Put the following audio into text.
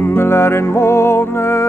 Himmel er en måne.